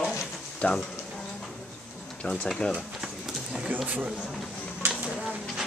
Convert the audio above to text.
Dan, do you want to take over? Yeah, go for it.